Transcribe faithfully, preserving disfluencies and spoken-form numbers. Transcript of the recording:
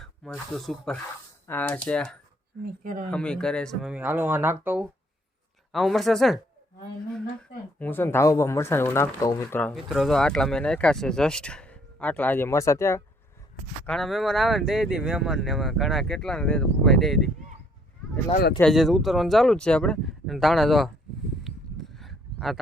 મસ્ત સુપર. આ છે હમી કરે છે મમ્મી. હાલો, આ નાખતો હું. આ હું મરસા છે ને, હું છે ને ધાવા પર મરસા હું નાખતો હું. મિત્રો મિત્રો જો આટલા મેં નાખ્યા છે જસ્ટ આટલા આજે મરસા ત્યાં. ઘણા મહેમાન આવે ને દઈ દી મહેમાનને, અમે ઘણા કેટલા ને દે તો પપ્પાએ દઈ દી. એટલે હાલો થયા જે ઉતરવાનું ચાલુ જ છે આપણે. અને ધાણા જો આ.